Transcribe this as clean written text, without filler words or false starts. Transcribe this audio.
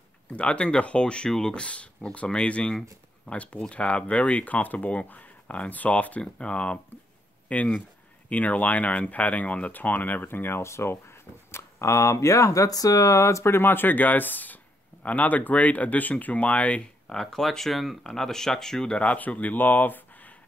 I think the whole shoe looks amazing. Nice pull tab, very comfortable and soft in inner liner and padding on the tongue and everything else. So yeah, that's pretty much it, guys. Another great addition to my collection, another Shaq shoe that I absolutely love.